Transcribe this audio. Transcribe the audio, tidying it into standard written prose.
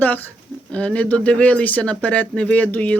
Не додивилися наперед, не видоїли.